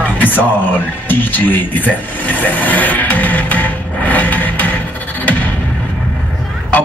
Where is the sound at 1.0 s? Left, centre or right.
Left.